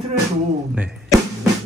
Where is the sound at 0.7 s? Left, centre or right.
Centre.